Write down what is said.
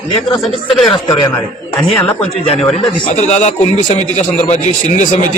लेकरासाठी सगळे रस्त्यावर येणार आहे आणि हे यांना 25 जानेवारीला दिसत. मात्र दादा, कुणबी समितीच्या संदर्भात जी शिंदे समिती.